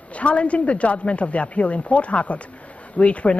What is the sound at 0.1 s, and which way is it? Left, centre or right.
Speech, left.